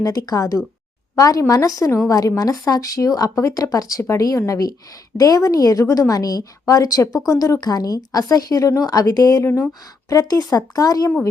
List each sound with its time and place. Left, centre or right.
0.0 s a woman's voice: left